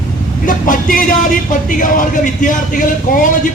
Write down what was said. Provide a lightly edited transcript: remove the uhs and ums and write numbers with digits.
ഇത് പട്ടികജാതി പട്ടികവർഗ വിദ്യാർത്ഥികൾ കോളേജിൽ.